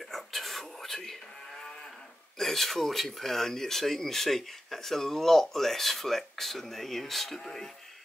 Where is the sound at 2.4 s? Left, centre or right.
Centre.